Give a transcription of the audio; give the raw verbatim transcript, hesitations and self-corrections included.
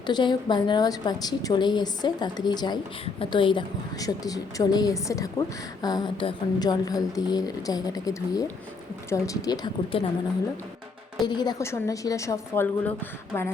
তো যাই হোক, বাজনার আওয়াজ পাচ্ছি, চলেই এসছে, তাড়াতাড়ি যাই। তো এই দেখো সত্যি চলেই এসছে ঠাকুর। তো এখন জল ঢল দিয়ে জায়গাটাকে ধুয়ে জল ছিটিয়ে ঠাকুরকে নামানো হলো। এইদিকে দেখো সন্ন্যাসীরা সব ফলগুলো বানা।